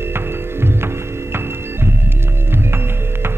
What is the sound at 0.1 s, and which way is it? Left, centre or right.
Music, right.